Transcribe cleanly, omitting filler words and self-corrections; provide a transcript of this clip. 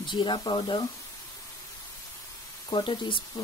Jeera powder, quarter teaspoon.